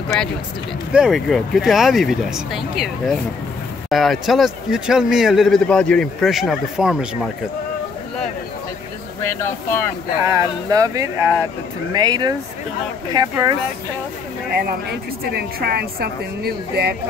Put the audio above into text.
Graduate student. Very good. Good to have you with us. Thank you. Yeah. You tell me a little bit about your impression of the farmers market. Love it. This is Randolph Farm. I love it. The tomatoes, the peppers, and I'm interested in trying something new, that.